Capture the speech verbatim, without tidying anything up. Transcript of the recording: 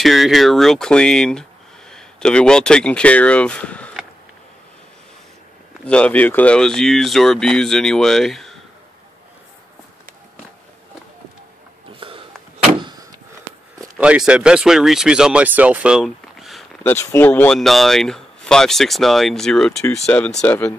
Interior here, real clean, definitely well taken care of. It's not a vehicle that was used or abused anyway. Like I said, best way to reach me is on my cell phone. That's four one nine, five six nine, zero two seven seven.